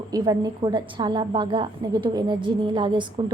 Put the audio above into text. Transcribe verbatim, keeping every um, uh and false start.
ఇవన్నీ కూడా చాలా బాగా నెగిటివ్ ఎనర్జీని లాగేసుకుంటూ.